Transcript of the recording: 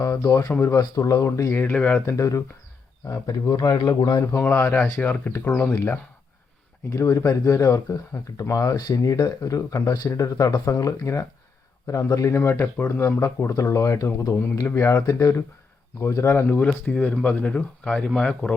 ദോഷം ഒരു വശത്തുള്ളത് കൊണ്ട് ഏഴിലെ വ്യാഴത്തിന്റെ ഒരു പരിപൂർണമായിട്ടുള്ള ഗുണാനുഭവങ്ങൾ ആ രാശിക്കാർക്ക് കിട്ടിക്കൊള്ളണമെന്നില്ല. എങ്കിലും ഒരു പരിധിവരെ അവർക്ക് കിട്ടും. ആ ശനിയുടെ ഒരു കണ്ടകശനിയുടെ ഒരു തടസ്സങ്ങൾ ഇങ്ങനെ ഒരു അന്തർലീനമായിട്ട് എപ്പോഴും നമ്മുടെ കൂടുതലുള്ളതായിട്ട് നമുക്ക് തോന്നുമെങ്കിലും വ്യാഴത്തിന്റെ ഒരു ഗോചരാൽ അനുകൂല സ്ഥിതി വരുമ്പോൾ അതിനൊരു കാര്യമായ കുറവ്.